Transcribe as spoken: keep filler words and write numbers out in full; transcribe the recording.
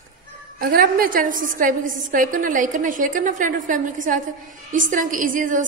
अगर आप मेरे channel subscribe subscribe करना, लाइक करना, शेयर करना फ्रेंड और फैमिली के साथ। इस तरह के इजी।